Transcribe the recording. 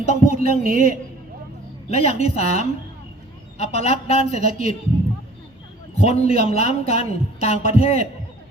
ต้องพูดเรื่องนี้ และอย่างที่สาม อัปลักษณ์ด้านเศรษฐกิจ คนเหลื่อมล้ำกันต่างประเทศ